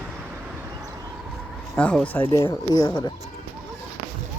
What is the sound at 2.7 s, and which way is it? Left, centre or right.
Speech, left.